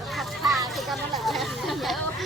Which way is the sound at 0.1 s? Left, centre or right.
Centre.